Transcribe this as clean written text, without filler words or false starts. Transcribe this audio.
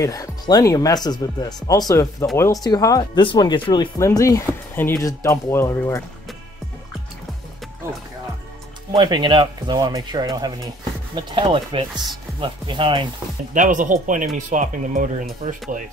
Plenty of messes with this. Also, if the oil's too hot, this one gets really flimsy and you just dump oil everywhere. Oh God. I'm wiping it out because I want to make sure I don't have any metallic bits left behind. That was the whole point of me swapping the motor in the first place.